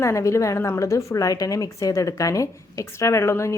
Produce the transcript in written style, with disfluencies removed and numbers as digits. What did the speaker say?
നനവിൽ വേണം നമ്മളിത് ഫുള്ളായിട്ട് തന്നെ മിക്സ് ചെയ്തെടുക്കാൻ. എക്സ്ട്രാ വെള്ളമൊന്നും ഇനി